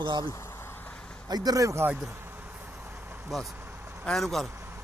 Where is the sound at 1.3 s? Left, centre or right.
Right.